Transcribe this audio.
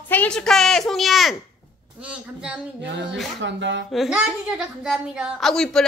생일 축하해, 송이안. 네, 감사합니다. 이안아 생일 축하한다. 나와주셔서 감사합니다. 아구 이뻐라.